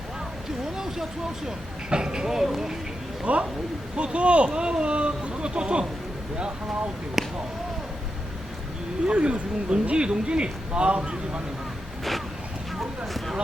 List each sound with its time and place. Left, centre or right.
0.8 s a sound: centre
1.5 s speech: centre
3.3 s speech: right
7.2 s speech: centre
9.0 s speech: right